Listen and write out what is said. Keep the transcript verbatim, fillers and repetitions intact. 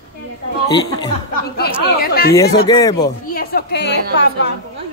¿Y, ¿Y eso qué es, vos? ¿Y eso qué es, papá?